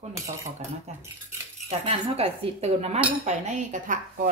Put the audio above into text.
คนให้เขาเข้ากันเนาะจ้ะ จากนั้นเราก็สิเติมน้ำมันลงไปในกระทะก่อน